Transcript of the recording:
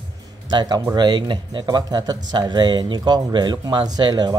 Đây cổng rề này, nếu các bác thích xài rề như có con rề Luxman CL.